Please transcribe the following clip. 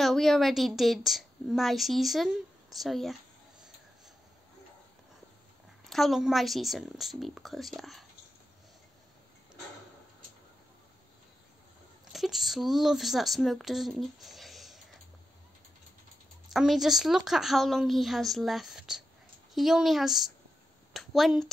No, we already did my season, so yeah. How long my season wants to be, because yeah. He just loves that smoke, doesn't he? I mean, just look at how long he has left. He only has 20.